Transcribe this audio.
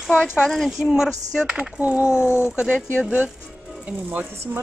Какво е това да не ти мърсят около къде ти ядат? Еми, моите си.